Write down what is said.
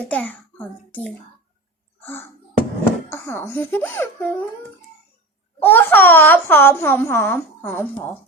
แต่หอมจริง หอม โอ้ หอม หอม หอม หอม หอม หอม